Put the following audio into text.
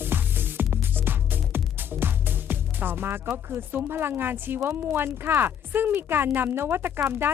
ต่อมาก็คือซุ้มพลังงานชีวมวลค่ะ ซึ่งมีการนำนวัตกรรมด้าน